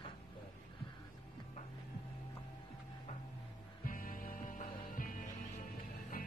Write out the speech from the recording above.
(no speech)